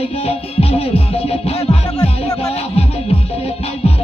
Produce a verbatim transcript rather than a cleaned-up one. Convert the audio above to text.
হায় রসে খাইবার লাইগা, হায় রসে খাইবার।